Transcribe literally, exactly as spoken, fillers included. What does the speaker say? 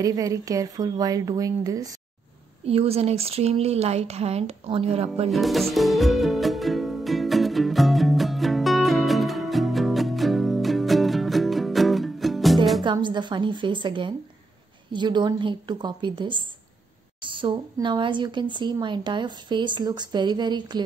Very very careful while doing this. Use an extremely light hand on your upper lips. There comes the funny face again. You don't need to copy this. So now as you can see, my entire face looks very very clear.